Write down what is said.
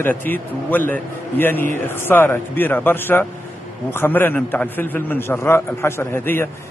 Cératite ولا يعني خسارة كبيرة برشا وخمران نتاع الفلفل من جراء الحشرة هذه.